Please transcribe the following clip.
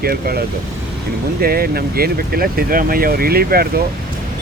ಕೇಳ್ಕೊಳ್ಳೋದು. ಇನ್ನು ಮುಂದೆ ನಮ್ಗೇನು ಬೇಕಿಲ್ಲ, ಸಿದ್ದರಾಮಯ್ಯ ಅವ್ರು ಇಳಿಬಾರ್ದು.